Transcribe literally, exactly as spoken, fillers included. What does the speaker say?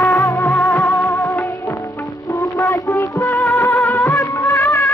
ও মাঝি কোথায়?